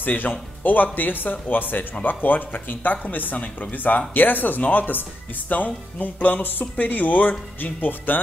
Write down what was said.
Sejam ou a terça ou a sétima do acorde, para quem está começando a improvisar. E essas notas estão num plano superior de importância.